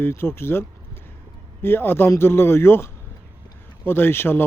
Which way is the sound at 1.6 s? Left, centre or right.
Left.